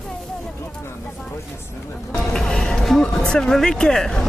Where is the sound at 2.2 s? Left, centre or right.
Centre.